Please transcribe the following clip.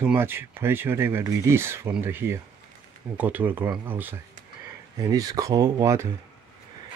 Too much pressure, they will release from the here and go to the ground outside. And this cold water.